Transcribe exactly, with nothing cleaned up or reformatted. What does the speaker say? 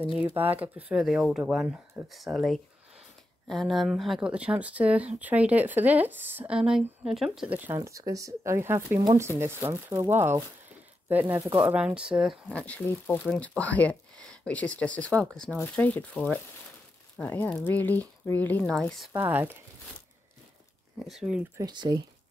The new bag. I prefer the older one of Sully. And um, I got the chance to trade it for this, and I, I jumped at the chance because I have been wanting this one for a while, but never got around to actually bothering to buy it, which is just as well because now I've traded for it. But yeah, really, really nice bag. It's really pretty.